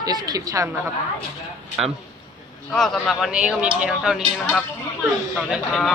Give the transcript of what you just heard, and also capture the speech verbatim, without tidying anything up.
Description นะครับ ก็สำหรับวันนี้ก็มีเพียงเท่านี้นะครับ สวัสดีครับ